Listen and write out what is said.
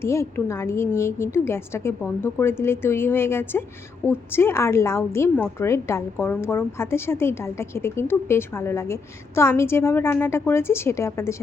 দিয়ে একটু নাড়িয়ে নিয়ে কিন্তু গ্যাসটাকে বন্ধ করে দিলেই তৈরি হয়ে গেছে উচ্ছে আর লাউ দিয়ে মটরের ডাল। গরম গরম ভাতের সাথে এই ডালটা খেতে কিন্তু বেশ ভালো লাগে। তো আমি যেভাবে রান্নাটা করেছি সেটাই আপনাদের সাথে।